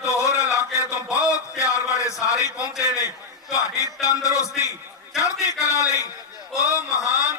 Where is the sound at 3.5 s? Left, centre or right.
Left.